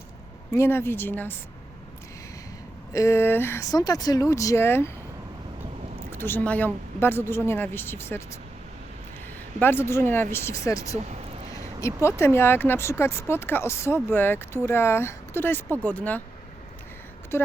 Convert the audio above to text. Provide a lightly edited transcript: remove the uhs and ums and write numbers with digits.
Nienawidzi nas. Są tacy ludzie, którzy mają bardzo dużo nienawiści w sercu. Bardzo dużo nienawiści w sercu. I potem jak na przykład spotka osobę, która jest pogodna, która